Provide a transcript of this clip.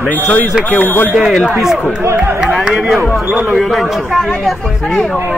Lencho dice que un gol de El Pisco. Que nadie vio, solo lo vio Lencho. Sí.